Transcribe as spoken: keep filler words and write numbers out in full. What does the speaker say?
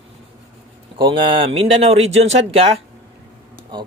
Kung uh, Mindanao region sad ka,